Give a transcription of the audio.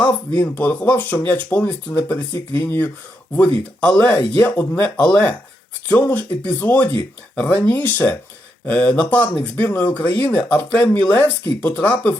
Він порахував, що м'яч повністю не пересік лінію воріт. Але є одне але. В цьому ж епізоді раніше нападник збірної України Артем Мілевський потрапив